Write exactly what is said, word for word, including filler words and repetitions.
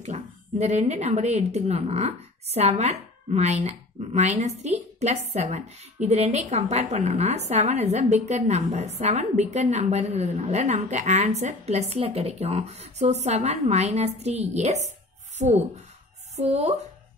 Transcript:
இந்த ரெண்டு நம்பரையும் எடுத்துக்கணும்னா seven minus minus three plus seven இது ரெண்டையும் கம்பேர் பண்ணோம்னா seven is a bigger number seven bigger நம்பருங்கிறதுனால நமக்கு ஆன்சர் ப்ளஸில் கிடைக்கும். So seven minus three is four. Four.